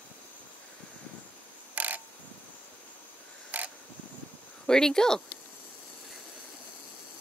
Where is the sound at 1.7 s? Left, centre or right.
Right.